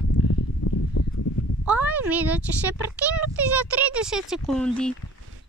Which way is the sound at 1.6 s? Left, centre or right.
Centre.